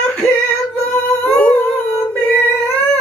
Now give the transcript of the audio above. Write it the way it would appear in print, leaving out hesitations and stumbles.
تتخذوا من.